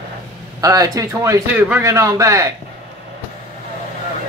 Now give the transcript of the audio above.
All right, 222, bring it on back.